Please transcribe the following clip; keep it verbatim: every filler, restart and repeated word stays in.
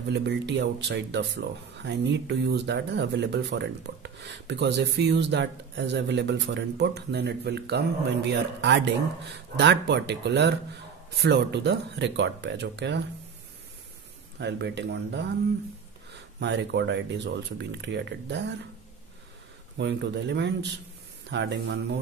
Availability outside the flow. I need to use that available for input, because if we use that as available for input, then it will come when we are adding that particular flow to the record page. Okay, I'll be hitting on done. My record I D is also been created there. Going to the elements, adding one more.